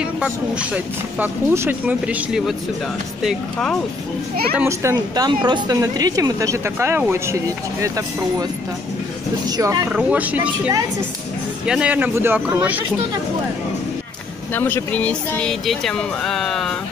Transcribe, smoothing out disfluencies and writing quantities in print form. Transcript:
Покушать. Покушать мы пришли вот сюда, стейкхаус, потому что там просто на третьем этаже такая очередь. Это просто. Тут еще окрошечки. Я, наверное, буду окрошку. Что такое? Нам уже принесли детям.